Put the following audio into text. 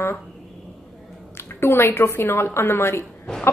2 nitrophenol அந்த மாதிரி.